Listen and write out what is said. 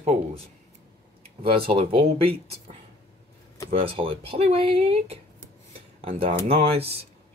Pulls. Reverse Holo Volbeat, Reverse Holo Poliwag, and our nice